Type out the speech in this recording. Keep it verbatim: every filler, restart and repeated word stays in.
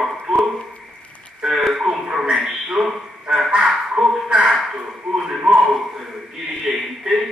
Eh, compromesso, eh, ha cooptato un nuovo eh, dirigente.